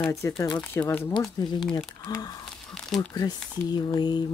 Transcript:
Это вообще возможно или нет? Какой красивый.